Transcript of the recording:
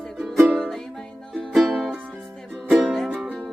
7 A minor, C7 F.